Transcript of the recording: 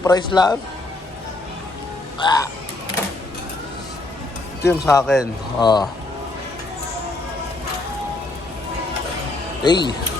Price lang. Ah. Ito yung sa akin. Oh. Hey.